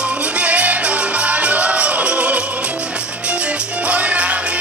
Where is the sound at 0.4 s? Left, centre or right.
Right.